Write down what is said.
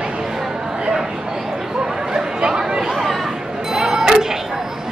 Okay.